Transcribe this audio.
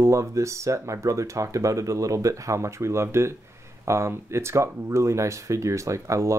Love this set. My brother talked about it a little bit, how much we loved it. It's got really nice figures. Like, I love